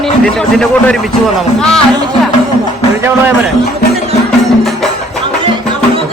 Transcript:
ഇതിന്റെ കൂടെ ഒരുമിച്ച് പോകാം നമുക്ക്. ആ, ഒരുമിച്ച്. ഒരുമിച്ച് അവിടെ പോയാ പോരെ?